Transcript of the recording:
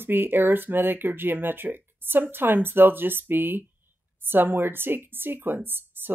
Be arithmetic or geometric. Sometimes they'll just be some weird sequence. So